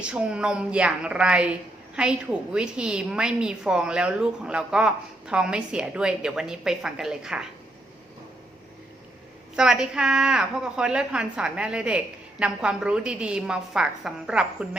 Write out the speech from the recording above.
ชงนมอย่างไร ให้ถูกวิธีไม่มีฟองแล้วลูกของเราก็ท้องไม่เสียด้วย เดี๋ยววันนี้ไปฟังกันเลยค่ะ สวัสดีค่ะพบกับโค้ชเลิศพรสอนแม่และเด็กนำความรู้ดีๆ มาฝากสำหรับคุณแม่